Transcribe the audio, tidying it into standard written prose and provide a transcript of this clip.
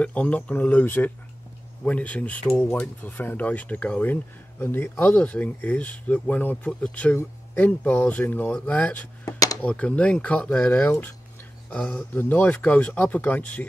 I'm not going to lose it when it's in store waiting for the foundation to go in. And the other thing is that when I put the two end bars in like that, I can then cut that out. The knife goes up against the